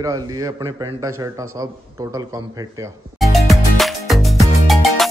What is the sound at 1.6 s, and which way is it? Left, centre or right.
Music, centre.